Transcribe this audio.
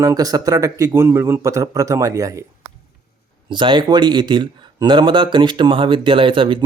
17% गुण मिळवून प्रथम आली आहे. जायकवाडी येथील नर्मदा कनिष्ठ महाविद्यालयाचा विज्ञान.